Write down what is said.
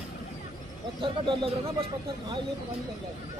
पत्थर का डर लग रहा था, बस पत्थर कहाँ है ये पता नहीं चल रहा।